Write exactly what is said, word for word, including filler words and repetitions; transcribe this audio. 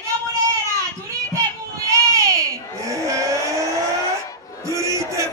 Burera turiteguye. Turiteguye.